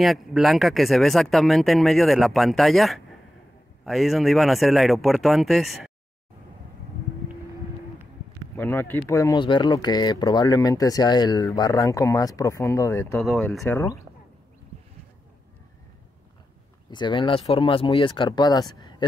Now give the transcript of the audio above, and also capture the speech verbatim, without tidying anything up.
Blanca que se ve exactamente en medio de la pantalla. Ahí es donde iban a hacer el aeropuerto antes. Bueno, aquí podemos ver lo que probablemente sea el barranco más profundo de todo el cerro. Y se ven las formas muy escarpadas.